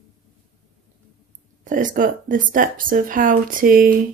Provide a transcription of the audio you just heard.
So it's got the steps of how to